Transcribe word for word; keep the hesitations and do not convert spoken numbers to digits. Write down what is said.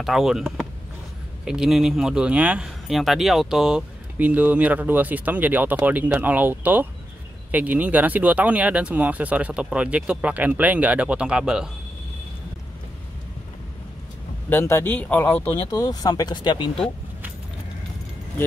Tahun. Kayak gini nih modulnya. Yang tadi auto window mirror dual system jadi auto folding dan all auto. Kayak gini, garansi dua tahun ya, dan semua aksesoris Otoproject tuh plug and play, nggak ada potong kabel. Dan tadi all autonya tuh sampai ke setiap pintu.